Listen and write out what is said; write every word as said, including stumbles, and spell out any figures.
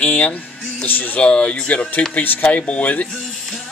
N. This is uh, you get a two-piece cable with it.